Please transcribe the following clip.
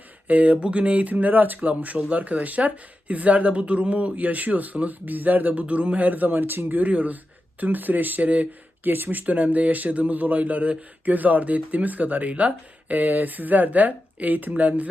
Bugün eğitimleri açıklanmış oldu arkadaşlar. Sizler de bu durumu yaşıyorsunuz. Bizler de bu durumu her zaman için görüyoruz. Tüm süreçleri, geçmiş dönemde yaşadığımız olayları göz ardı ettiğimiz kadarıyla sizler de eğitimlerinizi